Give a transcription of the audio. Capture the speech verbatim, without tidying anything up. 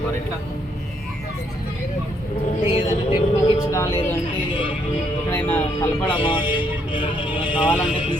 అంటే ఏదైనా టెంపుల్కి ఇచ్చడా, లేదు అంటే ఎక్కడైనా కలపడమా, కావాలంటే.